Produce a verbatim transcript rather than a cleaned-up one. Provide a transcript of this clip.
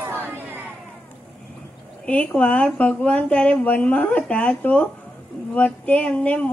એકવાર ભગવાન ત્યારે વનમાં હતા તો વચ્ચે એમને.